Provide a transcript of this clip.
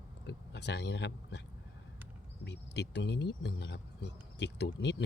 ลักษณะนี้นะครับนะ บีบติดตรงนี้นิดนึงนะครับนี่จิกตูดนิดนึง